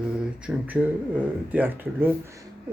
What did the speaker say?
Çünkü diğer türlü.